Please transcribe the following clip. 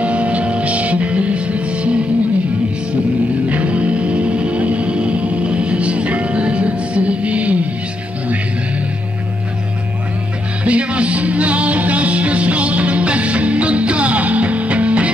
Ich finde, ich sitze wie am Himmel. Ich finde, ich sitze wie am Himmel. Ich im Osten auf, das Schrauben im Westen unter.